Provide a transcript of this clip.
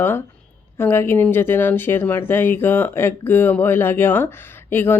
ಹಾಗಾಗಿ ನಿಮ್ಮ ಜೊತೆ ನಾನು ಶೇರ್ ಮಾಡಿದೆ. ಈಗ ಎಗ್ ಬಾಯ್ಲ್ ಆಗ್ಯಾವ. ಈಗ.